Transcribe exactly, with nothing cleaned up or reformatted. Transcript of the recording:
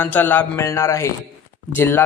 लाभ मिळणार आहे. जिल्हा.